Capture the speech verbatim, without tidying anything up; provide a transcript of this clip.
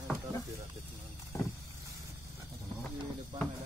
Di depan ada.